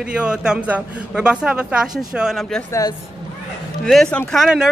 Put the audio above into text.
Video a thumbs up. We're about to have a fashion show and I'm dressed as this. I'm kind of nervous.